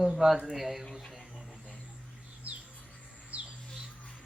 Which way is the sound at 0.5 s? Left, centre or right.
Centre.